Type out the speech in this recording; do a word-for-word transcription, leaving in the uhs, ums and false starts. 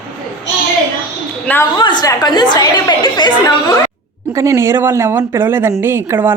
నవ్వు, స్ట్రా- కొంచెం స్ట్రైట్ పెట్టి ఫేస్ నవ్వు. ఇంకా నేను ఏరే వాళ్ళని ఎవరిని పిలవలేదండి ఇక్కడ. వాళ్ళ.